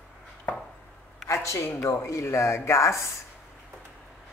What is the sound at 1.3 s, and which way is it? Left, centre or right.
Speech, left.